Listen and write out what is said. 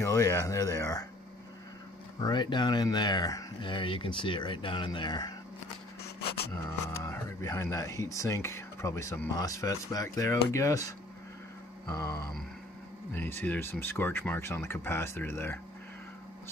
Oh yeah, there they are. Right down in there. There, you can see it right down in there. Right behind that heat sink. Probably some MOSFETs back there, I would guess. And you see there's some scorch marks on the capacitor there.